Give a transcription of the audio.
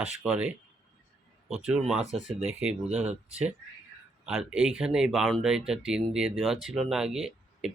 চাষ করে। প্রচুর মাছ আছে দেখেই বোঝা যাচ্ছে। আর এইখানে এই বাউন্ডারিটা টিন দিয়ে দেওয়া ছিল না আগে।